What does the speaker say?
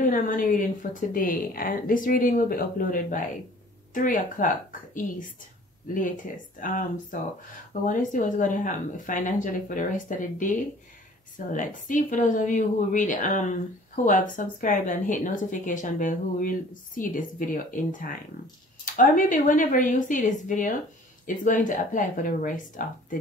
Doing a money reading for today, and this reading will be uploaded by 3 o'clock East latest. So we want to see what's going to happen financially for the rest of the day. So let's see. For those of you who really who have subscribed and hit notification bell, who will see this video in time, or maybe whenever you see this video, it's going to apply for the rest of the